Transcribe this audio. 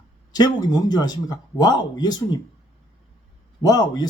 제목이 뭔지 아십니까? 와우 예수님. 와우.